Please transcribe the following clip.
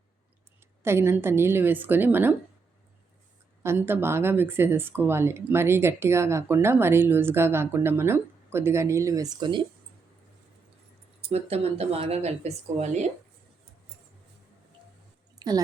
తగినంత నీళ్ళు వేసుకొని మనం అంత బాగా మిక్స్ చేసేసుకోవాలి. మరీ గట్టిగా కాకుండా మరీ లూజ్గా కాకుండా మనం కొద్దిగా నీళ్ళు వేసుకొని మొత్తం అంతా బాగా కలిపేసుకోవాలి. అలా.